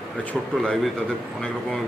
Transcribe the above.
একটা ছোট্ট লাইব্রেরি, তাতে অনেক রকমের।